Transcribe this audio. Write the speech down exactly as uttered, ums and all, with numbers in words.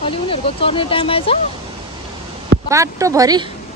अहिले उनीहरूको चढ्ने टाइम आएछ। बाटोभरि।